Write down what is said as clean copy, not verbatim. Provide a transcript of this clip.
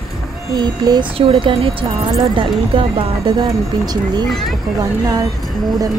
ఈ ప్లేస్ చూడగానే చాలా డల్గా బాధగా అనిపించింది. ఒక 1 అవర్ మూడ్.